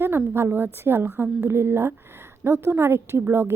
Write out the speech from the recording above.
আমি ভালো আছি আলহামদুলিল্লাহ। নতুন আরেকটি ব্লগে।